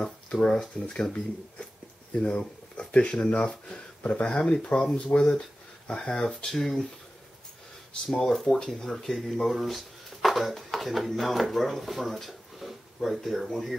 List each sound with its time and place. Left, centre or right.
0.0 s speech: centre
2.1 s speech: left
6.5 s speech: centre
8.1 s speech: centre